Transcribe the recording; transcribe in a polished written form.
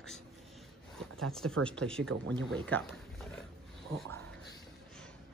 Yeah, that's the first place you go when you wake up. Oh.